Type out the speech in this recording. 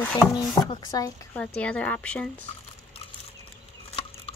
Thingy looks like, what the other options.